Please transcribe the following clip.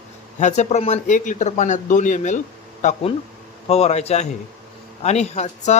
ह्याचे प्रमाण 1 लिटर पाण्यात 2 ml टाकून फवारायचे आहे. आणि ह्याचा